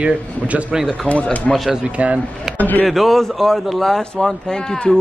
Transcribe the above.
Here, we're just putting the cones as much as we can. Okay, those are the last one. Thank you to